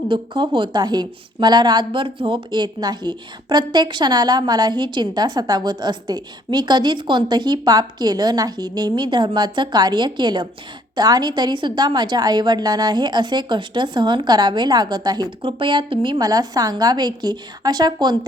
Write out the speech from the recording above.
दुःख होत आहे. मला रातभर झोप येत नाही. प्रत्येक क्षणाला मला ही चिंता सतावत असते. मी कधीच कोणतंही पाप केलं नाही, नेहमी धर्माचं कार्य केलं आणि तरीसुद्धा माझ्या आईवडिलांना हे असे कष्ट सहन करावे लागत आहेत. कृपया तुम्ही मला सांगावे की अशा कोणत्या